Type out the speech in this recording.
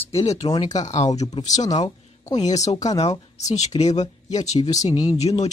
Eletrônica Áudio Profissional. Conheça o canal, se inscreva e ative o sininho de notificação.